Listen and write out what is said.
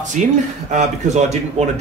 In because I didn't want to